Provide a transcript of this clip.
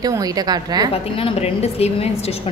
உங்ககிட்ட காட்டுறேன். பார்த்தீங்கன்னா நம்ம ரெண்டு ஸ்லீவுமே ஸ்டிச்.